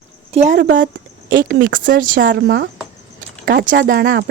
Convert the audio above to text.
ત્યારબાદ એક મિક્સર જારમાં કાચા દાણા.